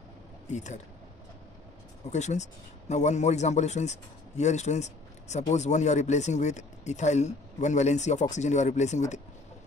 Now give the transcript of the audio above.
Ether. Okay students, now one more example students. Here students, suppose one you are replacing with ethyl, one valency of oxygen you are replacing with